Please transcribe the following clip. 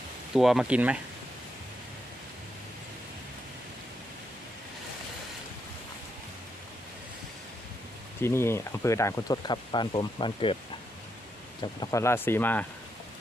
ตัวมากินไหม ที่นี่อำเภอด่านขุนทดครับบ้านผมบ้านเกิด จากนครราชสีมา